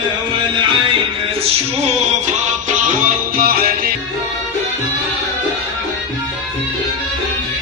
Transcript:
والعين تشوف والله عليك.